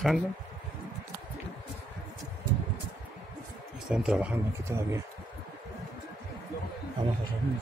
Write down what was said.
Están trabajando aquí todavía. Vamos a ver.